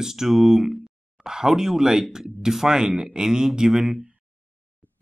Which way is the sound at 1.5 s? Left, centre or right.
Centre.